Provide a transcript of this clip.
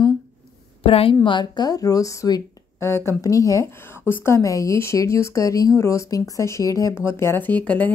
Primark का रोज़ sweet company है, उसका मैं ये शेड यूज़ कर रही हूँ। रोज़ पिंक सा शेड है, बहुत प्यारा सा ये कलर है।